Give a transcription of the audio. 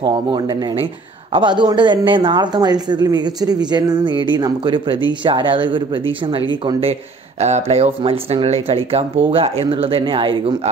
Form കൊണ്ട് തന്നെയാണ്. അപ്പോൾ അതുകൊണ്ട് തന്നെ നാളത്തെ മത്സരത്തിൽ മികച്ചൊരു വിജയം നേടി നമുക്കൊരു പ്രതീക്ഷ, ആരാധകർക്കൊരു പ്രതീക്ഷ നൽകിക്കൊണ്ട് പ്ലേ ഓഫ് മത്സരങ്ങളിലേക്ക് കളിക്കാൻ പോവുക എന്നുള്ളത് തന്നെ ആയിരിക്കും.